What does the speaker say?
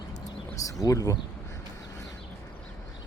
Ось Volvo.